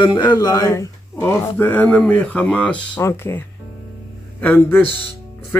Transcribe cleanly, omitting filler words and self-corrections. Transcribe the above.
An ally of the enemy Hamas. And this.